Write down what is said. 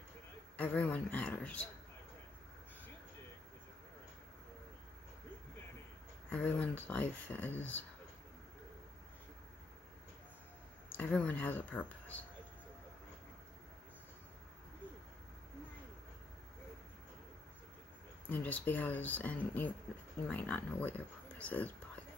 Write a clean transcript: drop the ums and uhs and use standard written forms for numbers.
Everyone matters. Everyone's life is... Everyone has a purpose. And just because, and you might not know what your purpose is, but